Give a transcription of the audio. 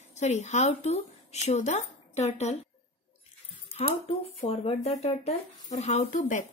Sorry, how to show the turtle, how to forward the turtle or how to back.